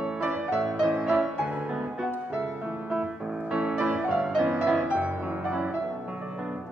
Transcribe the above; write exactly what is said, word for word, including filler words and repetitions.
(no speech)